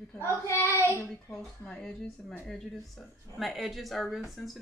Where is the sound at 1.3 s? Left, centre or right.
Centre.